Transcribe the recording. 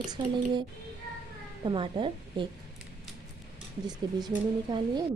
Mix कर लेंगे। टमाटर एक जिसके बीज मैंने निकाली है।